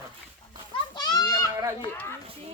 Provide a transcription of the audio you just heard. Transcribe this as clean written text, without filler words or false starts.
เมียมาก็ได้พี่